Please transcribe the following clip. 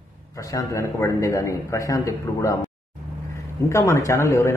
ప్రశాంత్ వెనకబడిందే కానీ ప్రశాంత్ ఎప్పుడు కూడా. ఇంకా మన ఛానల్ ఎవరైనా.